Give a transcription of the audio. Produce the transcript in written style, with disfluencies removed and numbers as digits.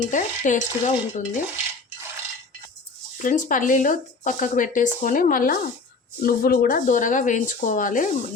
ఉంటే టేస్ట్గా ఉంటుంది. ఫ్రెండ్స్, పల్లీలు పక్కకు పెట్టేసుకొని మళ్ళీ నువ్వులు కూడా దూరగా వేయించుకోవాలి.